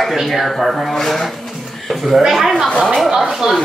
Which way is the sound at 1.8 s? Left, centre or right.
Centre.